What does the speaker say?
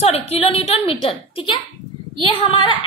Sorry kilo newton metre, ठीक है। ये हमारा।